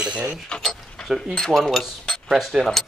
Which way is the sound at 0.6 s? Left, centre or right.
Centre.